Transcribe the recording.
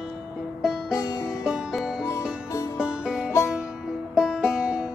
(no speech)